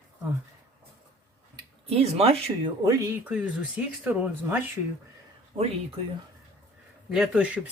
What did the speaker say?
О. І змащую олійкою з усіх сторон, змащую олійкою. Для того, щоб